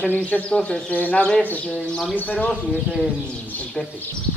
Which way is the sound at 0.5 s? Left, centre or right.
Centre.